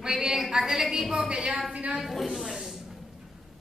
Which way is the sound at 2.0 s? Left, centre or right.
Centre.